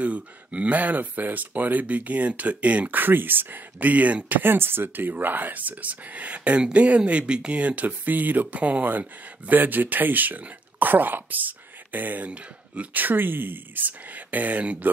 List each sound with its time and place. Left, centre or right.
0.0 s speech: right
3.0 s speech: right
3.9 s speech: right
4.3 s speech: right
8.5 s speech: right
9.5 s speech: right